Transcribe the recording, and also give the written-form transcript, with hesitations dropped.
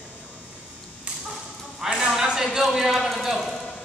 All right, now when I say go, we are all gonna go.